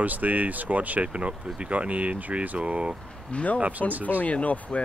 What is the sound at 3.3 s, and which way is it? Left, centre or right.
Speech, left.